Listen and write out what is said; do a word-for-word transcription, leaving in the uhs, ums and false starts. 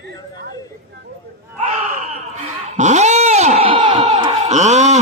ఆ! ఆ!